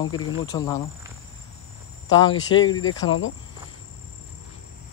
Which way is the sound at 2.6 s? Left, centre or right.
Left.